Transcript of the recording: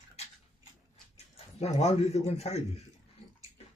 咱王就跟菜就是。